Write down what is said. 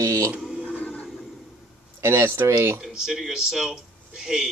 And that's 3. Consider yourself paid.